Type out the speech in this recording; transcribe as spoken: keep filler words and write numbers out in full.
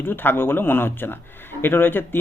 কিছু থাকবে বলে মনে হচ্ছে না। এটা রয়েছে তিন।